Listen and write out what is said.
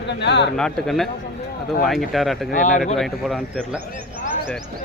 ஒரு நாட்டுக்கன்று அதுவும் வாங்கிட்டாராட்டுங்குது. என்ன ரேட்டு வாங்கிட்டு போகிறான்னு தெரில. சரி.